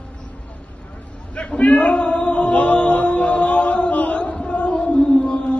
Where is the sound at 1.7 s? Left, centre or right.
Left.